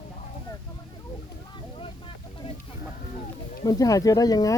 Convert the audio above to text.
มันจะหาเจอได้ยังไง